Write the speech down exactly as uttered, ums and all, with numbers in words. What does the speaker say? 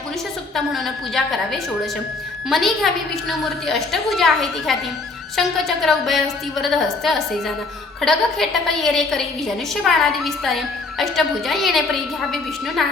पुरुष सुक्त म्हणून पूजा करावे षोडश. मनी घ्यावी विष्णुमूर्ती अष्टभुजा आहे ती ख्याती. शंखचक्र उभय हस्ती वरद हस्त असे जाण. खडग खेटक येरे करी धनुष्य बाणादी विस्तारे. अष्टभुजा येणे परी घ्यावे विष्णू.